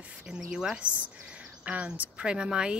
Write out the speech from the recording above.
in the US, and Premamayi